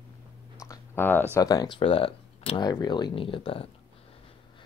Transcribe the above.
So thanks for that. I really needed that.